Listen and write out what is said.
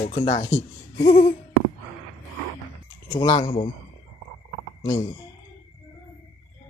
ดขึ้นได้ ช่วงล่างครับผม นี่